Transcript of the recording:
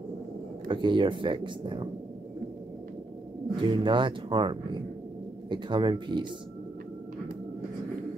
Okay, you're fixed now. Do not harm me. I come in peace.